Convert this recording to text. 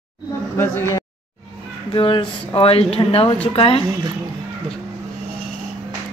बस viewers, oil ठंडा हो चुका है।